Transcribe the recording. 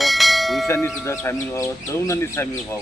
पुरुषांनीसुद्धा सामील व्हावं, तरुणांनी सामील व्हावं.